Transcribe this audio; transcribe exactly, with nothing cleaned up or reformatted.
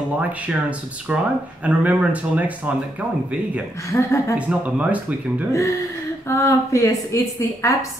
Like, share and subscribe. And remember until next time that going vegan is not the most we can do. Ah, oh, P S, it's the absolute